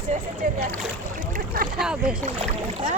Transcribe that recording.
সব এসে।